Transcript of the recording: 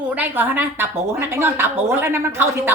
ได้ก่อฮะนะ ตะปูฮะนะ ก็ย้อนตะปูแล้วนะ มันเข้าตี้ตะ